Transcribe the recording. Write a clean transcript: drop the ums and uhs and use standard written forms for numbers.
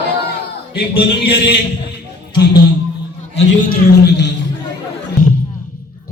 एक बलून घ्या रे. थांबा, अजिबात रडू नका.